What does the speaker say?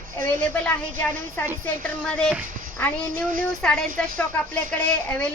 Available आहे जान्हवी साडी सेंटरमध्ये आणि न्यू न्यू साड्यांचा स्टॉक आपल्याकडे अवेलेबल.